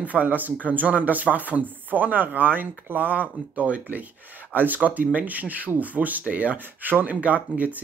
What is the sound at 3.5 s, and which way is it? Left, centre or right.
Speech, right.